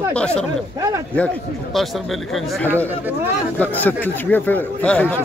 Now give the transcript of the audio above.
13 100. ياك؟ 13 100 اللي كان. بحال نقصت 300 في الخيشوم.